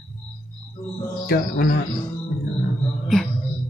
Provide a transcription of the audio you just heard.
Ka, una.